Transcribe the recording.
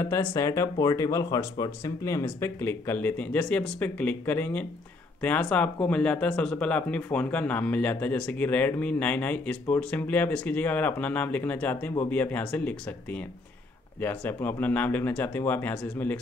आता है setup portable hotspot, simply हम इस पर क्लिक कर लेते हैं। जैसे आप इस पर क्लिक करेंगे तो यहाँ से आपको मिल जाता है, सबसे पहले अपने फ़ोन का नाम मिल जाता है, जैसे कि Redmi 9i Sport। Simply आप इसकी जगह अगर अपना नाम लिखना चाहते हैं वो भी आप यहाँ से लिख सकती हैं। जैसे आप अपना नाम लिखना चाहते हैं वो आप यहाँ से इसमें लिख।